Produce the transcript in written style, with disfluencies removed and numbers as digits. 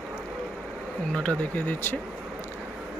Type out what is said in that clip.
ওড়নাটা দেখিয়ে দিচ্ছি।